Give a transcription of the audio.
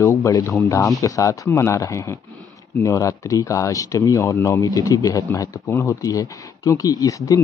लोग बड़े धूमधाम के साथ मना रहे हैं। नवरात्रि का अष्टमी और नवमी तिथि बेहद महत्वपूर्ण होती है, क्योंकि इस दिन।